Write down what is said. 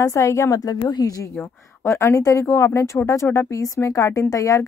सा आई गया, मतलब यो हीजी गयो। और अणी तरीको आपणे छोटा छोटा पीस में काटिन तैयार।